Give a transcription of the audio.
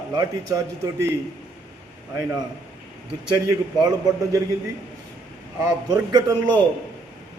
Lathi charge తోటి ఆయన దుశ్చర్యకు పాల్పడడం జరిగింది. ఆ దుర్ఘటనలో.